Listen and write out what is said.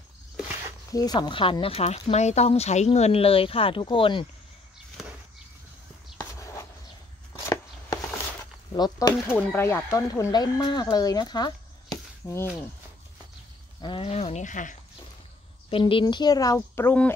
ที่สำคัญนะคะ ไม่ต้องใช้เงินเลยค่ะทุกคน ลดต้นทุนประหยัดต้นทุนได้มากเลยนะคะ นี่ อ้าวนี่ค่ะ เป็นดินที่เราปรุง